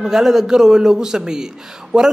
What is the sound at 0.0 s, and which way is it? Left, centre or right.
A man's voice, centre.